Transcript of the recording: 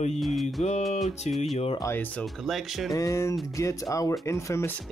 You go to your ISO collection and get our infamous